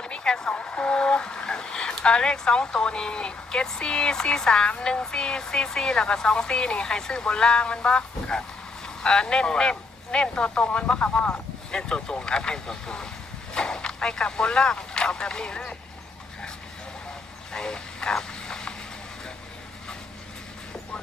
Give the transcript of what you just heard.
มีแค่สองคู่ เลขสองตัวนี่74 43 14 44แล้วก็24นี่ให้ซื้อบนล่างมันบ่ ครับ เน้นเน้นเน้นตัวตรงมันบ่ค่ะพ่อ เน้นตัวตรงครับเน้นตัวตรง ไปกลับบนล่างเอาแบบนี้เลย ไปกลับ